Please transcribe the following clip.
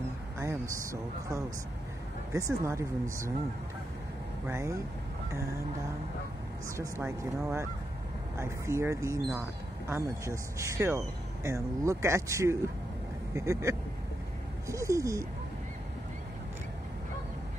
I am so close. This is not even zoomed, right? And it's just like, you know what? I fear thee not. I'ma just chill and look at you.